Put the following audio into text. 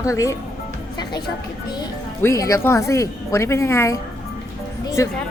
ทลิ ถ้าใครชอบคลิปนี้ วิเดี๋ยวก่อนสิ วันนี้เป็นยังไง ดีครับ